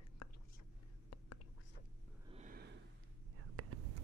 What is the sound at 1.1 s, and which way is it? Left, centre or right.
Whispering, left.